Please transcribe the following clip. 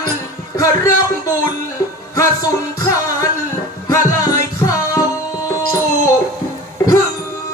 หารับบุญหาสุนทานหาลายเท้า